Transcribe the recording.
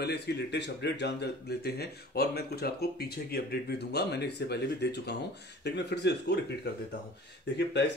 पहले इसकी latest update जान लेते हैं और मैं कुछ आपको पीछे की अपडेट भी दूंगा, मैंने इससे पहले भी दे चुका हूं लेकिन मैं फिर से उसको रिपीट कर देता हूं। देखिए, प्राइस।